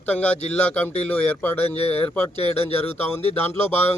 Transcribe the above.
జిల్లా కమిటీలు ఏర్పాటు చేయడం జరుగుతూ ఉంది. దాంట్లో భాగంగా.